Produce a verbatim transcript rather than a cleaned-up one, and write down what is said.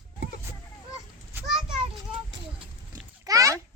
काय?